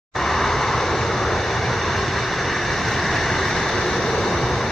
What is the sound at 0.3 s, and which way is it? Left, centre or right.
Vehicle, centre.